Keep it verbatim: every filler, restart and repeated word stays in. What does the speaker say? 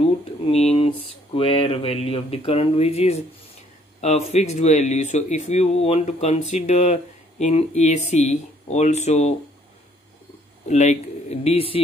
Root mean square value of the current, which is a fixed value. So if you want to consider in A C also, like D C.